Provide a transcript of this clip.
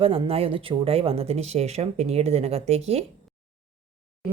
നന്നായി ഒന്ന് ചൂടായി വന്നതിന് ശേഷം പിന്നീട് ഇതിനകത്തേക്ക്.